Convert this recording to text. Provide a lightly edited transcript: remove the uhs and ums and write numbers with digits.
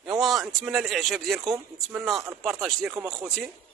ايوا نتمنى الإعجاب ديالكم، نتمنى ال partage ديالكم اخوتي.